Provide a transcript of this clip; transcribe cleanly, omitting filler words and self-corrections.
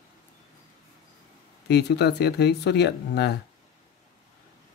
Thì chúng ta sẽ thấy xuất hiện là.